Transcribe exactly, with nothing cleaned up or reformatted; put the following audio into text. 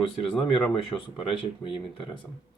Простір з намірами, що суперечать моїм інтересам.